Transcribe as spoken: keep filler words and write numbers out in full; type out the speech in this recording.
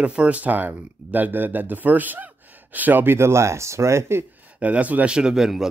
The first time that, that, that the first shall be the last, right? That's what that should have been, brother.